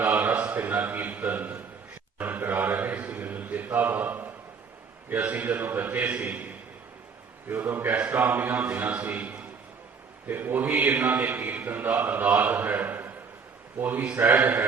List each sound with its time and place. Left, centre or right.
0.0 s a sound: right
0.7 s a man's voice: right
7.4 s a man's voice: right
10.2 s a man's voice: right